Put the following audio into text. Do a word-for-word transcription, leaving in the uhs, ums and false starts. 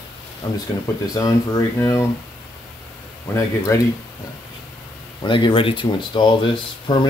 I'm just gonna put this on for right now. When I get ready, when I get ready to install this permanent.